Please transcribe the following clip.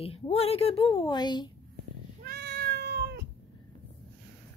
What a good boy.